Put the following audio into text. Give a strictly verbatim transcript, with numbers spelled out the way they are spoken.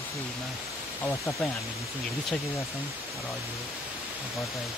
विषयमा अब तपाईँ हामीले चाहिँ हेरिसकेका छौँ र यो गर्दा।